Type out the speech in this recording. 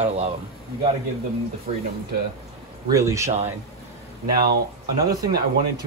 Love them. You gotta give them the freedom to really shine. Now, another thing that I wanted to